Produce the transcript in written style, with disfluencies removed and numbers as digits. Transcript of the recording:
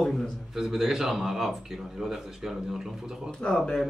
לזה. וזה בדגש על המערב, כאילו, אני לא יודע איך זה ישפיע על מדינות לא מפותחות. לא,